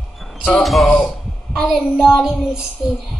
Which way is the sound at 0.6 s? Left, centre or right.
Centre.